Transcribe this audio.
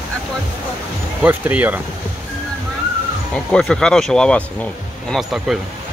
А кофе сколько? Кофе 3 евро. Нормально. Ну, кофе хороший, лавас. Ну, у нас такой же.